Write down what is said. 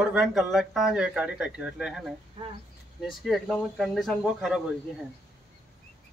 1.5 કલાક ત્યાં જ કાઢી નાખ્યો એટલે હે ને નિસ્કી એકદમ કન્ડિશન બહુ ખરાબ હોઈ ગઈ હે.